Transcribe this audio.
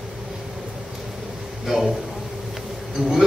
Nou, toe hoor